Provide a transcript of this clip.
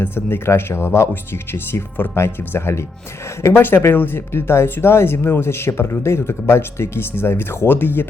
Це найкраща глава усіх часів в Фортнайті взагалі. Як бачите, я прилітаю сюди, зі мною летять ще пару людей. Тут, як бачите, якісь, не знаю, відходи є.